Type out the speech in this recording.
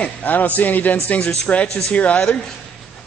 I don't see any dents, stings, or scratches here either.